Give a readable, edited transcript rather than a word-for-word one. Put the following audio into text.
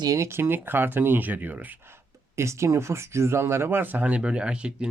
Yeni kimlik kartını inceliyoruz. Eski nüfus cüzdanları varsa hani böyle erkeklerin